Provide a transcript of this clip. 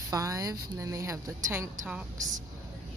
And then they have the tank tops.